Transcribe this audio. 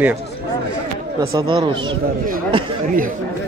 لا صدروش.